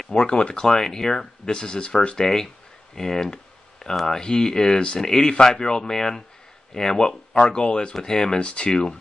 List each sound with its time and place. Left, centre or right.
0.1 s speech: left
2.1 s speech: centre
8.4 s speech: left